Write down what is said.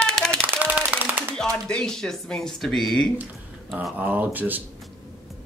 That's good. And to be audacious means to be? I'll just.